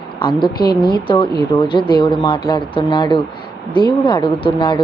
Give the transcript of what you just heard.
అందుకే నీతో ఈరోజు దేవుడు మాట్లాడుతున్నాడు. దేవుడు అడుగుతున్నాడు.